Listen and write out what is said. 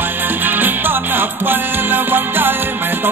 ตอนหนักไปแล้วฟังใจไม่ต้อง